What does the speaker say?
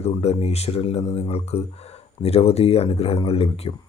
തന്നെ ഈശ്വരനിൽ നിന്ന് നിങ്ങൾക്ക് നിരവധി അനുഗ്രഹങ്ങൾ ലഭിക്കും.